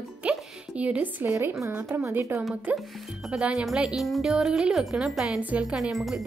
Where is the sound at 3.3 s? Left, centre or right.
Centre.